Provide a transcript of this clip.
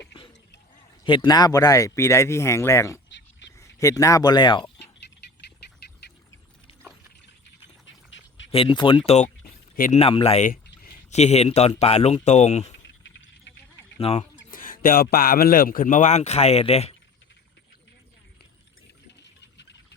เฮ็ดนาบ่ได้ ปีใดที่แห้งแล้ง เฮ็ดนาบ่แล้ว เห็นฝนตก เห็นน้ำไหล คิดเห็นตอนปลาลงโต่งเนาะ แต่ว่าปลามันเริ่มขึ้นมาวางไข่เด้